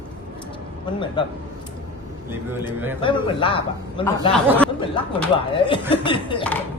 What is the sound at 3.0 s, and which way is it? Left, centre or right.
A man's voice, centre.